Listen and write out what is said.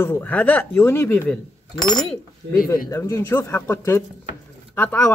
شوفوا هذا uni bevel، uni bevel. لو نجي نشوف حقه ال tip قطعه.